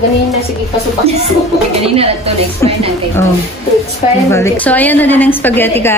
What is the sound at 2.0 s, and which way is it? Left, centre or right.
Speech, right.